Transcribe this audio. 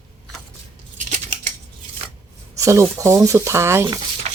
สรุปโค้งสุดท้าย